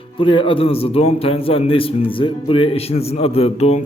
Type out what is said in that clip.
Buraya adınızı, doğum tarihinizi, anne isminizi, buraya eşinizin adı, doğum